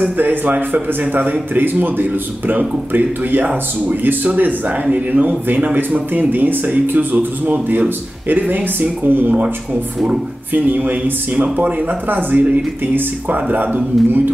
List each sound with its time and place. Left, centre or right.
0.0 s a man's voice: right
10.5 s a man's voice: right